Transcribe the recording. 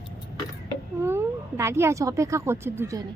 দাঁড়িয়ে আছে, অপেক্ষা করছে দুজনে।